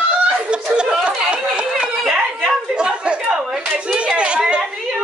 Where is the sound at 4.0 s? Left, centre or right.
Right.